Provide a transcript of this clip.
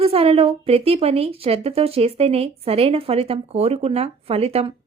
ప్రతి పని శ్రద్ధతో చేస్తేనే సరైన ఫలితం, కోరుకున్న ఫలితం.